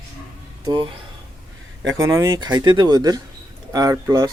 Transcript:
তো এখন আমি খাইতে দেবো এদের, আর প্লাস।